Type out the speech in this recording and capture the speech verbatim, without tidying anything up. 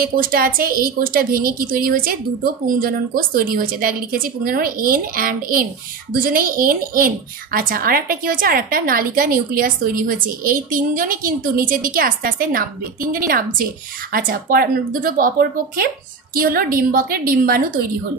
কোষটা আছে, এই কোষটা ভেঙে কি তৈরি হয়েছে? দুটো পুংজনন কোষ তৈরি হয়েছে। দেখ লিখেছি পুংজনন N and N, দুজনেই এন এন। আচ্ছা, আর একটা কি হয়েছে? আর একটা নালিকা নিউক্লিয়াস তৈরি হয়েছে। এই তিনজনই কিন্তু নিচের দিকে আস্তে আস্তে নামবে, তিনজনই নামছে। আচ্ছা, দুটো অপর পক্ষে কি হলো? ডিম্বকের ডিম্বাণু তৈরি হলো।